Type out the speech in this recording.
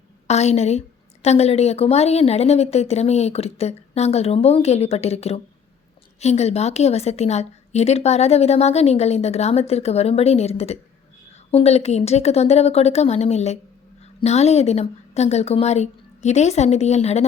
ஆயனரே, தங்களுடைய குமாரியின் நடன வித்தை திறமையை குறித்து நாங்கள் ரொம்பவும் கேள்விப்பட்டிருக்கிறோம். எங்கள் பாக்கிய வசத்தினால் எதிர்பாராத விதமாக நீங்கள் இந்த கிராமத்திற்கு வரும்படி நேர்ந்தது. உங்களுக்கு இன்றைக்கு தொந்தரவு கொடுக்க மனமில்லை. நாளைய தினம் தங்கள் குமாரி இதே சந்நிதியில் நடன